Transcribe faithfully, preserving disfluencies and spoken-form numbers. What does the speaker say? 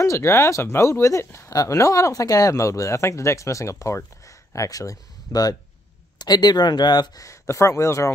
It drives. I've mowed with it. Uh, no, I don't think I have mowed with it. I think the deck's missing a part, actually. But it did run and drive. The front wheels are on.